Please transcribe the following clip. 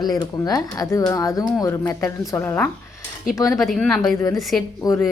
இருக்குங்க. அதுவும் ஒரு மெத்தடுன்னு சொல்லலாம். இப்போ வந்து பார்த்திங்கன்னா நம்ம இது வந்து செட் ஒரு.